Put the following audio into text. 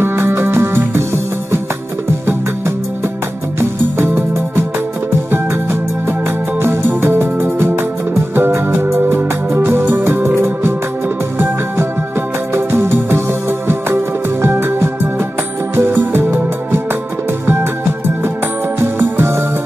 (no speech)